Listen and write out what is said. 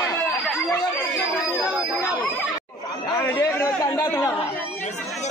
ఇక్కడ వచ్చి అందాతడా.